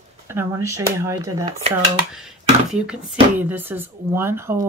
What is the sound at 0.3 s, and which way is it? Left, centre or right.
A woman's voice, centre.